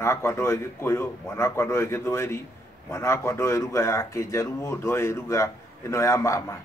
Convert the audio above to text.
Wakwa ndoĩ Gĩkũyũ, mwana wakwa ndoĩ Gĩthweri, mwana wakwa ndoĩ lugha ya Kĩnjaruo, ndoĩ lugha ĩno ya mama.